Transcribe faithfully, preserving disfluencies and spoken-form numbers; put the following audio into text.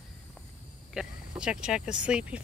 Jack Jack is sleepy.